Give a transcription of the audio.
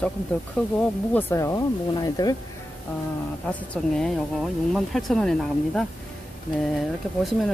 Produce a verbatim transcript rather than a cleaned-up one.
조금 더 크고 묵었어요. 묵은 아이들 어, 다섯 종에 요거 육만 팔천 원에 나갑니다. 네, 이렇게 보시면.